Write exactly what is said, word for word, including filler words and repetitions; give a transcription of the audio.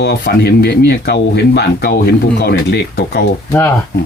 ว่าฝันเห็นเมียเก่าเห็นบ้านเก่าเห็นผู้เก่าเนี่ยเลขตัวเก่า อ่า